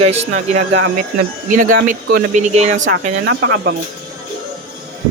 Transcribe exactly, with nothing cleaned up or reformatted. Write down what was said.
Guys, na ginagamit na ginagamit ko na binigay lang sa akin na napakabango.